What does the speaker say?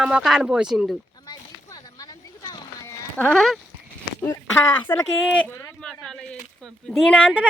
మొఖాన్ని పోసిండు. అసలుకి దీని అంతటా.